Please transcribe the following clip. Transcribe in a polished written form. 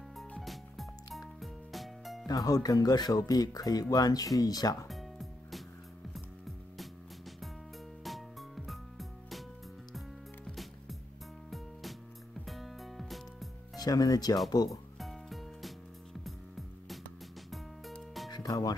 然后整个手臂可以弯曲一下。下面的脚步是它往。